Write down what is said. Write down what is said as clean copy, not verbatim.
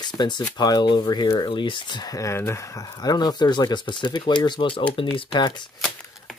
Expensive pile over here at least, and I don't know if there's like a specific way you're supposed to open these packs.